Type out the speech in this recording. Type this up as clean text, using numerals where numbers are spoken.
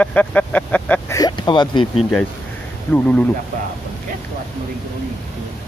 Dapat bibin guys. Lu.